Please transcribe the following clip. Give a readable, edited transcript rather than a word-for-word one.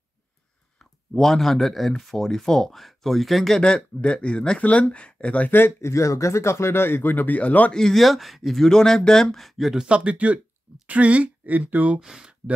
144. So you can get that. That is an excellent. As I said, if you have a graphic calculator, it's going to be a lot easier. If you don't have them, you have to substitute 3 into